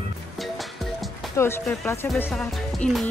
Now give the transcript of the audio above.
Tuh Spielplatznya besar. Ini.